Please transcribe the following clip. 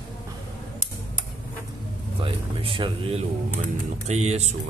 طيب بنشغل ومنقيس.